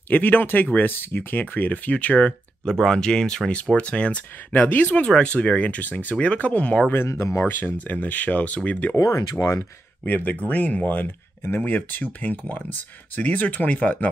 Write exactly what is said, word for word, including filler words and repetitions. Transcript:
If you don't take risks, you can't create a future. LeBron James for any sports fans. Now, these ones were actually very interesting. So we have a couple Marvin the Martians in this show. So we have the orange one, we have the green one, and then we have two pink ones. So these are twenty-five, no,